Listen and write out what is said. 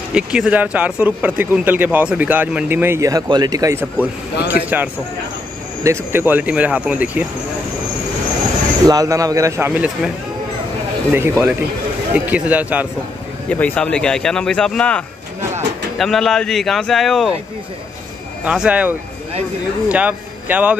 21,400 रुपये प्रति क्विंटल के भाव से बिका आज मंडी में यह क्वालिटी का इसबगोल 21,400। देख सकते हैं क्वालिटी मेरे हाथों में, देखिए लाल दाना वगैरह शामिल इसमें, देखिए क्वालिटी 21,400। ये भाई साहब लेके आए, क्या नाम भाई साहब अपना? जमुना लाल जी। कहाँ से आए हो? कहाँ से आए हो? क्या भाव?